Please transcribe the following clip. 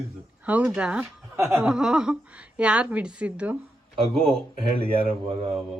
ಹೌದಾ? ಓಹೋ, ಯಾರು ಬಿಡಿಸಿದ್ದು? ಅಗೋ ಹೇಳಿ ಯಾರೋ.